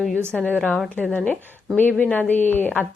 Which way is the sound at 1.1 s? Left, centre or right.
Left.